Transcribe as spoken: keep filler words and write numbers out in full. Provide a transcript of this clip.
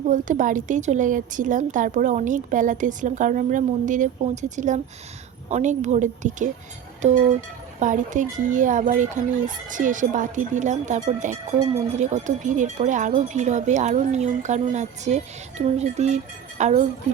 বলতে বাড়িতেই চলে গেছিলাম। তারপরে অনেক বেলাতে এসেছিলাম, কারণ আমরা মন্দিরে পৌঁছেছিলাম অনেক ভোরের দিকে। তো বাড়িতে গিয়ে আবার এখানে এসেছি, এসে বাতি দিলাম। তারপর দেখো মন্দিরে কত ভিড়, এরপরে আরও ভিড় হবে, আরও নিয়মকানুন আছে। তোমরা যদি আরও।